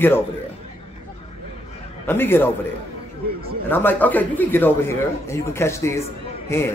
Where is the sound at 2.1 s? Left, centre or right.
Centre.